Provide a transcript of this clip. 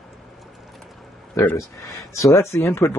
There it is. So that's the input